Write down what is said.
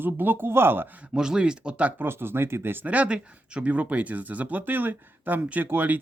Блокувала можливість отак просто знайти десь снаряди, щоб європейці за це заплатили, там чи коаліція.